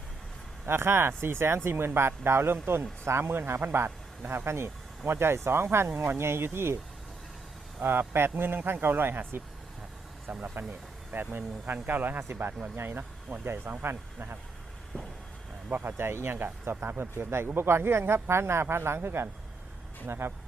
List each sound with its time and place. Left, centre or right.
0.7 s speech: right
4.4 s speech: right
7.8 s speech: right
14.9 s a sound: left
15.7 s speech: right